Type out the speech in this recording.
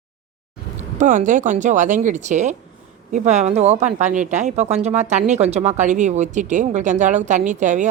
இப்போ வந்து கொஞ்சம் வதங்கிடுச்சு. இப்போ வந்து ஓப்பன் பண்ணிட்டேன். இப்போ கொஞ்சமாக தண்ணி கொஞ்சமாக கழுவி ஊற்றிட்டு உங்களுக்கு எந்த அளவுக்கு தண்ணி தேவையோ.